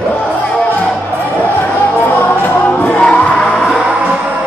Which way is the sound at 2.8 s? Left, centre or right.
Left.